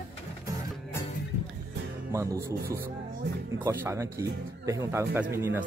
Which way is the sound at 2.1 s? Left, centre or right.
Centre.